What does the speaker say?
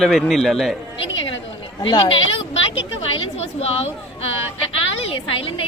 വരുന്നില്ല അല്ലേ? എനിക്കങ്ങനെ തോന്നി. ഡയലോഗ് ബാക്കിയൊക്കെ വയലൻസ് വാസ് വാവ്. ആളില്ലേ സൈലന്റ്.